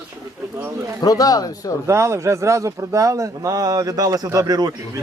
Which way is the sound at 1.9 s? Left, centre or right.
Right.